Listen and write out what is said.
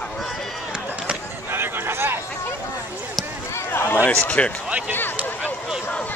Nice kick.